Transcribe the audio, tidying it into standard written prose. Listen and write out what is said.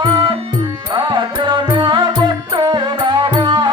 నా చరణ కొట్టుదావా.